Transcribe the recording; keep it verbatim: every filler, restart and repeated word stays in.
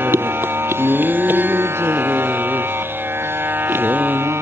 नीज.